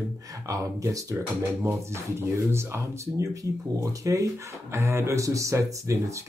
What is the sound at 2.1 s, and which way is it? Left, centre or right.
Speech, right.